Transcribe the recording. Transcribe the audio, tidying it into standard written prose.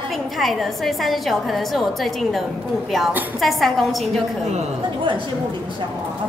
病态的，所以39可能是我最近的目标，再3公斤就可以了。那你会很羡慕凌霄吗？他